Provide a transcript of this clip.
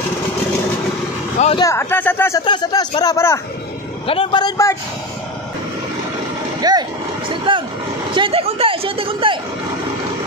Okay, atras, atras, atras, atras. Para, para. Ganun pa rin, Bart. Okay, straight lang. Siyete kunti, siyete kunti.